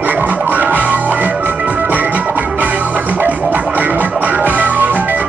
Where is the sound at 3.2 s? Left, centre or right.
Right.